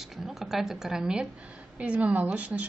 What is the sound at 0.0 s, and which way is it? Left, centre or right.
A woman's voice, centre.